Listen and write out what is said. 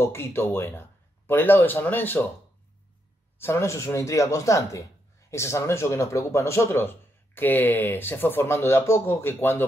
Poquito buena. Por el lado de San Lorenzo, San Lorenzo es una intriga constante. Ese San Lorenzo que nos preocupa a nosotros, que se fue formando de a poco, que cuando